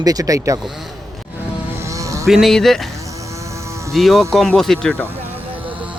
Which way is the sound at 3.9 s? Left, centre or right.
Centre.